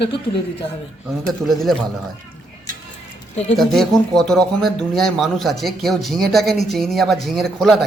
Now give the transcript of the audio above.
একটু তুলে দিতে হবে। ওগুলোকে তুলে দিলে ভালো হয়। তা দেখুন কত রকমের দুনিয়ায় মানুষ আছে, কেউ ঝিঙেটাকে নিচে, ইনি আবার ঝিঙের খোলাটা।